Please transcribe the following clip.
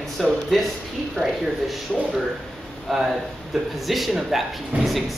And so this peak right here, this shoulder, the position of that peak is